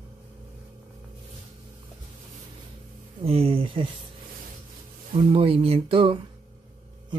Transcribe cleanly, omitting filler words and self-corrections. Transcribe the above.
Ese es un movimiento.